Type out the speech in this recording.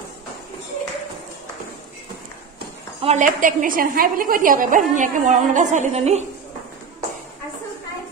আমাৰ lab technician, হাই বুলি কৈ দিয়ক এবাৰ ধুনীয়াকৈ, মৰম লগা ছোৱালীজনী।